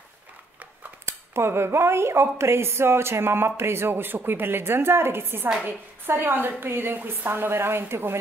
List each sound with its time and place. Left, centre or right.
1.0 s a woman's voice: right